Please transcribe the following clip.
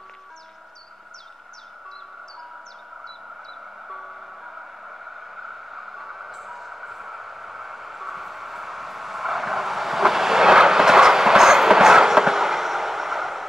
(no speech)